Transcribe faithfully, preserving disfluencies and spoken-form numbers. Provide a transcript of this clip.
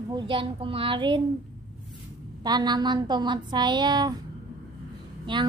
Hujan kemarin, tanaman tomat saya yang